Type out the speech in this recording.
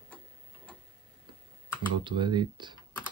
Go to edit.